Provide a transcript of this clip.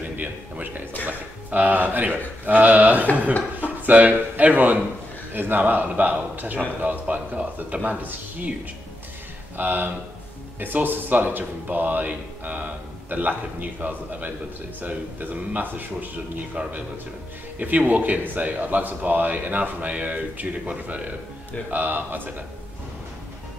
India, in which case I'm lucky. Anyway, so everyone is now out and about, test driving cars, buying cars. The demand is huge. It's also slightly driven by the lack of new cars availability. So there's a massive shortage of new car availability. If you walk in and say, I'd like to buy an Alfa Romeo Giulia Quadrifoglio, I'd say no.